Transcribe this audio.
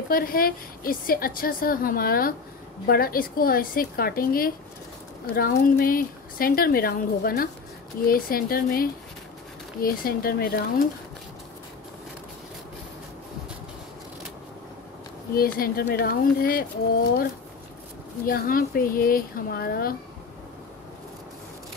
Paper है, इससे अच्छा सा हमारा बड़ा, इसको ऐसे काटेंगे राउंड में, सेंटर में राउंड होगा ना, ये सेंटर में, ये सेंटर में राउंड, ये सेंटर में राउंड है और यहाँ पे ये हमारा।